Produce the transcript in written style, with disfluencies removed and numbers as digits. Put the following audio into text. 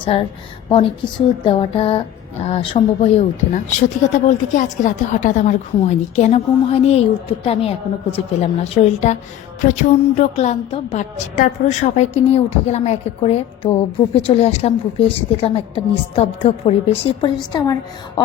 বা অনেক কিছু দেওয়াটা সম্ভব হয়ে ওঠে না। সত্যি কথা বলতে কি, আজকে রাতে হঠাৎ আমার ঘুম হয়নি। কেন ঘুম হয়নি এই উত্তরটা আমি এখনো খুঁজে পেলাম না। শরীরটা প্রচণ্ড ক্লান্ত, বাট তারপরে সবাইকে নিয়ে উঠে গেলাম এক এক করে। তো বুফে চলে আসলাম। বুফে এসে দেখলাম একটা নিস্তব্ধ পরিবেশ। এই পরিবেশটা আমার